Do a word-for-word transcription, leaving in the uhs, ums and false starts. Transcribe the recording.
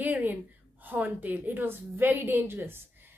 Horntail. It was very dangerous.